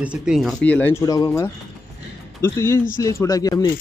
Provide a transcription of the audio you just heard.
देख सकते हैं यहाँ पे ये लाइन छोड़ा हुआ हमारा। दोस्तों ये इसलिए छोड़ा कि हमने।